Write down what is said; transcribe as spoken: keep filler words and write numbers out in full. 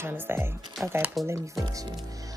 Trying to say. Okay, Pooh, let me fix you.